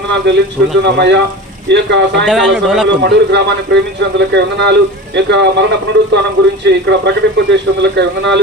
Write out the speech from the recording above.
వందనాలు చెల్లించుకుంటున్నామయ్యా. ఈ యొక్క సాయంకాల సమయంలో మడూరు గ్రామాన్ని ప్రేమించినందులకై వందనాలు. ఈ యొక్క మరణ పునరుత్థానం గురించి ఇక్కడ ప్రకటింపజేసినందులకై వందనాలు.